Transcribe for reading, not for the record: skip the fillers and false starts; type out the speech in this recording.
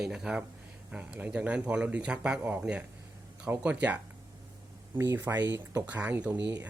นะครับหลังจากนั้นพอเราดึงชักปลั๊กออกเนี่ยเขาก็จะ มีไฟตกค้างอยู่ตรงนี้